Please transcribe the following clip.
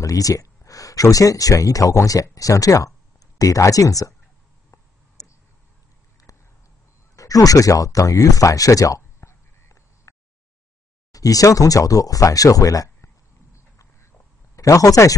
么理解？首先选一条光线，像这样抵达镜子，入射角等于反射角，以相同角度反射回来，然后再选。